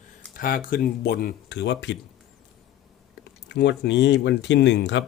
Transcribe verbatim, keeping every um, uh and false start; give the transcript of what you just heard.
ถ้าขึ้นบนถือว่าผิด งวดนี้วันที่หนึ่งครับ